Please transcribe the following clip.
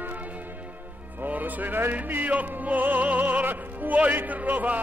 Forse nel mio cuore puoi trovare.